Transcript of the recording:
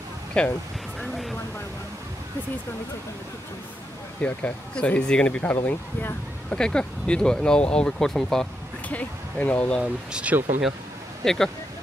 Can. It's only one by one. Because he's going to be taking the pictures. Yeah, okay. So is he going to be paddling? Yeah. Okay, go. You do it, and I'll record from far. Okay. And I'll just chill from here. Yeah, go.